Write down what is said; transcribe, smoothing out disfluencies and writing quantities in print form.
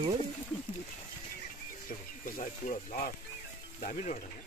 कसं आहे थोडं लाल 10 मिनिट वाटत.